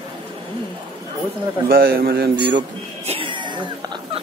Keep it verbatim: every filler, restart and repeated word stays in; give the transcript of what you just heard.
Buy Amazon zero.